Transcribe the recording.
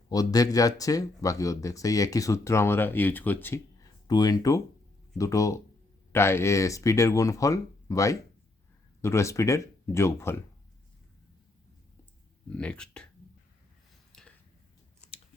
অর্ধেক যাচ্ছে, বাকি অর্ধেক, সেই একই সূত্র আমরা ইউজ করছি, টু ইন্টু দুটো স্পিডের গুণফল বাই দুটো স্পিডের যোগফল। নেক্সট।